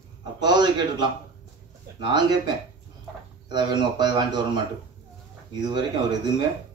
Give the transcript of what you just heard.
அப்பாவது கேட்டிருக்கலாம். நான் கேட்பேன், ஏதாவது வேணும் அப்பா, இதை வாங்கிட்டு வர மாட்டேன். இது வரைக்கும் அவர் எதுவுமே.